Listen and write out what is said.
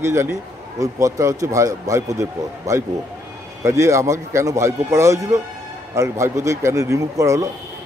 জানি ওই পদটা হচ্ছে ভাইপোদের পদ, ভাইপো। কাজে আমাকে কেন ভাইপো করা হয়েছিল আর ভাইপোদের কেন রিমুভ করা হলো?